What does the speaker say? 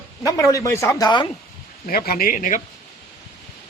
น้ำมันไฮดรอลิกใหม่3ถังนะครับคันนี้นะครับ